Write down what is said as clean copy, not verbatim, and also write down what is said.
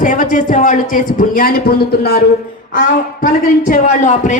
సేవ చేసే వాళ్ళు చేసి పుణ్యాన్ని పొందుతున్నారు. ఆ పలకరించే వాళ్ళు ఆ ప్రేమ.